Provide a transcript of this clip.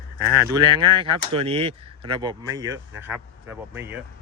ดูแลง่ายครับ ตัวนี้ระบบไม่เยอะนะครับ ระบบไม่เยอะ